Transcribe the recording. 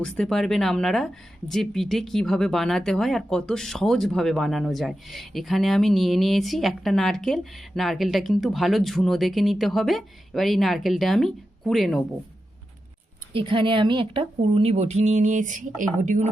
বুঝতে পারবেন আপনারা যে পিঠে কিভাবে বানাতে হয় আর কত সহজভাবে বানানো যায়। এখানে আমি নিয়ে নিয়েছি একটা নারকেল। নারকেলটা কিন্তু ভালো ঝুনো দেখে নিতে হবে। এবার এই নারকেলটা আমি কুড়ে নেব। এখানে আমি একটা কুড়ুনি বটি নিয়ে নিয়েছি। এই বটিগুলো